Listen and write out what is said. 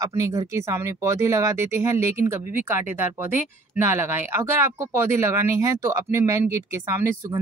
अपने घर के सामने पौधे लगा देते हैं, लेकिन कभी भी कांटेदार पौधे ना लगाएं। अगर आपको पौधे लगाने हैं तो अपने मेन गेट के सामने